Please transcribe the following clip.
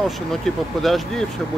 Что ну типа подожди, все будет.